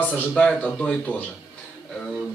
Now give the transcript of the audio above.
Ожидает одно и то же.